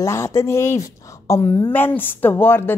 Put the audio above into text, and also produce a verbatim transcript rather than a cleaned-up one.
Laten heeft om mens te worden.